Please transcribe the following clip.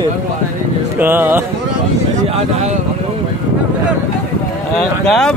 हाँ। गायब।